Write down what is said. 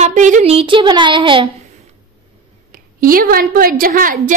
पे जो नीचे बनाया है ये 1 पॉइंट, जहां